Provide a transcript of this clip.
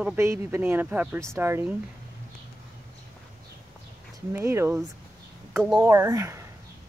Little baby banana peppers starting. Tomatoes galore.